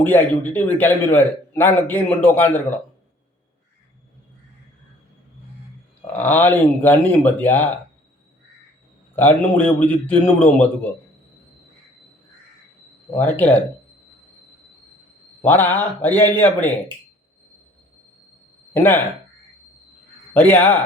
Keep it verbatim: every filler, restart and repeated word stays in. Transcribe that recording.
முடியாக்கி விட்டுட்டு இவர் கிளம்பிடுவார். நாங்கள் க்ளீன் பண்ணிட்டு உட்காந்துருக்கணும். ஆளையும் கண்ணையும் பார்த்தியா? கண்ணு முடியை பிடிச்சி தின்னு விடுவோம் பார்த்துக்கோ. வரைக்கிறாரு. வாடா, வரியா இல்லையா? அப்படி என்ன வரியா?